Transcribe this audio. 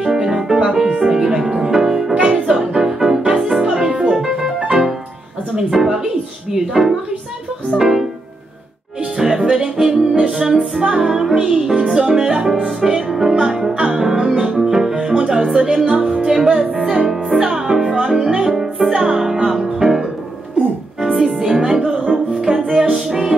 Genug Paris, Herr Direktor. Keine Sorge, das ist comme il faut. Also wenn sie Paris spielt, dann mache ich es einfach so. Ich treffe den indischen Swami zum Lunch in Miami und außerdem noch den Besitzer von Nizza am Pool. Sie sehen, mein Beruf kann sehr schwer.